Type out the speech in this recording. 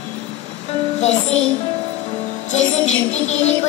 वैसे ही जैसे धरती के लिए।